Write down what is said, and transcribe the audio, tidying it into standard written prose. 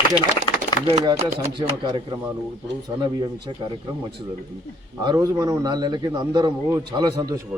ఓకేనా? ఇవే కాక సంక్షేమ కార్యక్రమాలు, ఇప్పుడు సన్న బియ్యం ఇచ్చే కార్యక్రమం మంచి జరుగుతుంది. ఆ రోజు మనం 4 నెలల కింద అందరం చాలా సంతోషపడ్డాం.